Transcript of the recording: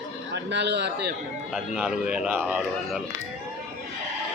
14 6తో చెప్పినాం. 14,600.